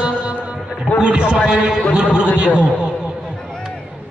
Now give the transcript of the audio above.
Good stop by goalkeeper.